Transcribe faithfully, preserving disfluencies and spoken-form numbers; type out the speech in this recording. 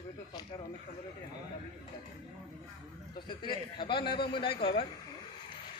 ହୁଏତ ସରକାର ଅନେକ ସମୟରେ ଟିକେ ହାଲକା ବି। ତ ସେଥିରେ ହେବା ନାଇଁ ହେବା ମୁଇଁ ନାଇଁ କହିବାର୍।